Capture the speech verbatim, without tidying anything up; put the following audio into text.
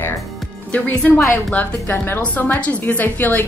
The reason why I love the gunmetal so much is because I feel like